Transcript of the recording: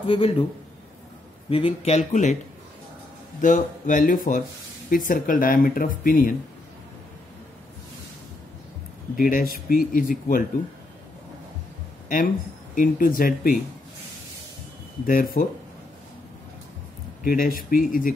We will do, we will calculate the value for pitch circle diameter of pinion. D dash P is equal to M into ZP. Therefore, D dash P is